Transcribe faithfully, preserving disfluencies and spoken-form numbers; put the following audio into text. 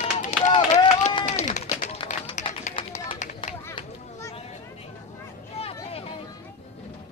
Good job, Haley!